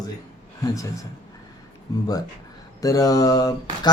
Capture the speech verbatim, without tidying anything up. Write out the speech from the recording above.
अच्छा अच्छा, बरं. तर अं, काय?